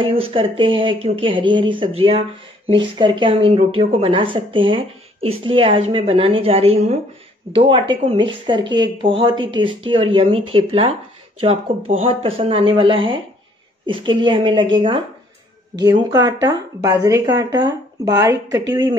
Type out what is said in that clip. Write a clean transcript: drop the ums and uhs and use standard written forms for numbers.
Use करते हैं क्योंकि हरी हरी सब्जियां मिक्स करके हम इन रोटियों को बना सकते हैं। इसलिए आज मैं बनाने जा रही हूँ दो आटे को मिक्स करके एक बहुत ही टेस्टी और यमी थेपला जो आपको बहुत पसंद आने वाला है। इसके लिए हमें लगेगा गेहूं का आटा, बाजरे का आटा, बारीक कटी हुई।